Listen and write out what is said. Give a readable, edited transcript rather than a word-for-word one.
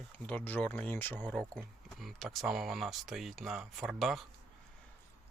Dodge Journey іншого року. Так само вона стоїть на Фордах.